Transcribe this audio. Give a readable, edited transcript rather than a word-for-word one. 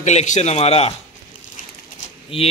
Collection हमारा ये।